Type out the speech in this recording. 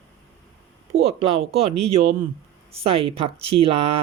พวกเราก็นิยมใส่ผักชีลา